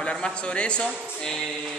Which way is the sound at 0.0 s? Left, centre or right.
Centre.